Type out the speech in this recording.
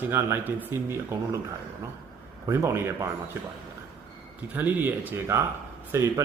က lighting စီမီအကုန်လုံးလုပ်ထားတယ်ပေါ့နော်။ Green ပေါင်လေးလည်းပါဝင်မှာဖြစ်ပါတယ်ဗျ။ဒီခန်းလေးတွေရဲ့အကျယ်က10ပေပတ်။